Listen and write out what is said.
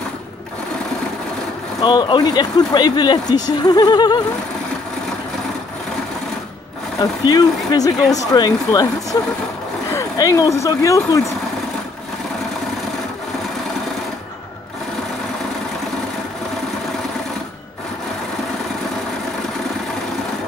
Oh, ook niet echt goed voor epileptisch. A few physical strength left. Engels is ook heel goed.